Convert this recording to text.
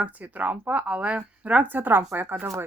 Реакції Трампа, але реакція Трампа, яка давай.